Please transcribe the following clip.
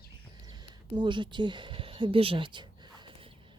Можуть і біжать.